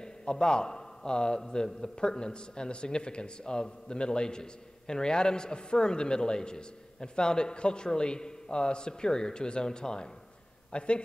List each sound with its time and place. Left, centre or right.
0.0 s a man's voice: left